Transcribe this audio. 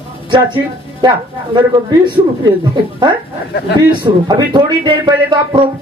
चाची। क्या? मेरे को 20 रुपये दे। हैं? 20 रुपये। अभी थोड़ी देर पहले तो आप।